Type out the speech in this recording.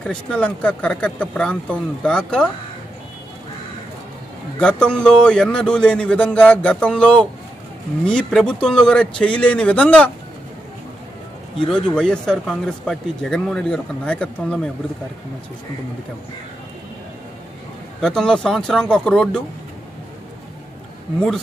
కృష్ణలంక కరకట్ట ప్రాంతం దాకా గతంలో ఎన్నడూ లేని విధంగా, గతంలో మీ ప్రభుత్వంలో కూడా చేయలేని విధంగా ఈరోజు వైఎస్ఆర్ కాంగ్రెస్ పార్టీ జగన్మోహన్ రెడ్డి గారి ఒక నాయకత్వంలో మేము అభివృద్ధి కార్యక్రమాలు చేసుకుంటూ ముందుకెళ్తాం. గతంలో సంవత్సరానికి ఒక రోడ్డు, 3